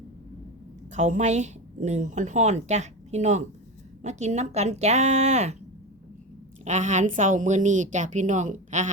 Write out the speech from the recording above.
ข้าวใหม่นึ่งฮ้อนๆ จ้ะพี่น้อง มากินนำกันจ้า อาหารเช้ามื้อนี้จ้ะพี่น้อง อาห